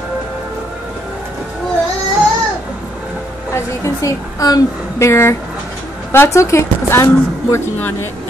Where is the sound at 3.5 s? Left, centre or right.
Left.